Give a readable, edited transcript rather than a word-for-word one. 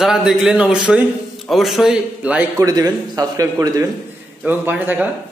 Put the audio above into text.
যারা দেখলেন অবশ্যই অবশ্যই লাইক করে দেবেন, সাবস্ক্রাইব করে দেবেন এবং পাশে থাকা।